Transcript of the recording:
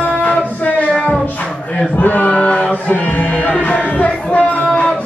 Sam. It's Rob Sam. Everybody say Rob.